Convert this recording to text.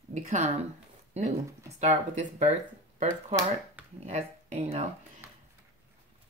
become new. Start with this birth card. As you know,